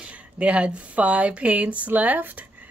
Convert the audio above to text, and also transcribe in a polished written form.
They had 5 paints left.